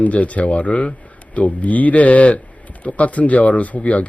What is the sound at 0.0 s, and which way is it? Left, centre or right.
Speech, left.